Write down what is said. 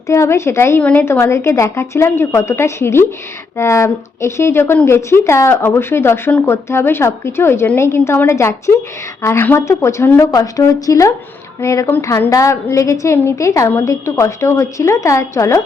হবে সেটাই মানে তোমাদেরকে দেখাচ্ছিলাম যে কতটা সিঁড়ি। এসেই যখন গেছি তা অবশ্যই দর্শন করতে হবে সব কিছু, ওই জন্যেই কিন্তু আমরা যাচ্ছি। আর আমার তো প্রচণ্ড কষ্ট হচ্ছিলো, মানে এরকম ঠান্ডা লেগেছে এমনিতেই, তার মধ্যে একটু কষ্টও হচ্ছিলো। তা চলো।